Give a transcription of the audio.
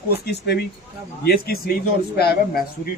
उसकी इस पे भी ये इसकी स्लीव्स और इस पे आया हुआ है मैसूरी।